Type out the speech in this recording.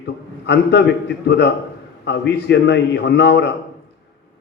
ಅಂಥ ವ್ಯಕ್ತಿತ್ವದ ಆ VCಯನ್ನು ಈ ಹೊನ್ನಾವರ.